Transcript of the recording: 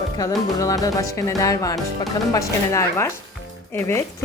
Bakalım buralarda başka neler varmış. Bakalım başka neler var. Evet.